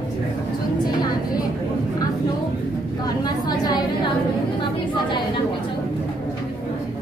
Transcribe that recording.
जुन चाहिँ हामीले आफ्नो घरमा सजाएर र आफ्नो मुटुमा पनि सजाएर राख्नेछौँ।